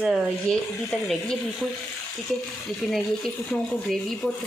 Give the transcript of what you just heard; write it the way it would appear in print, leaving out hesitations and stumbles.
ये अभी तक रेडी है बिल्कुल, ठीक है। लेकिन ये कि कुछ लोगों को ग्रेवी बहुत।